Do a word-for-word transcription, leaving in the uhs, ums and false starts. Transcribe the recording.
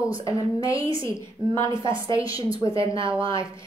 And amazing manifestations within their life.